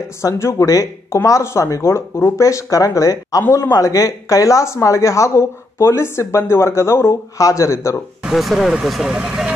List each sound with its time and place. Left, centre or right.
0.2 s speech: left
3.4 s a man's voice: left
3.7 s speech: left
8.2 s speech: centre